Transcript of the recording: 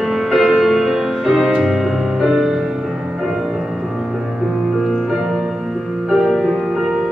(no speech)